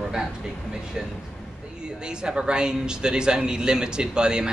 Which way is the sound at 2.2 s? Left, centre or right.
Centre.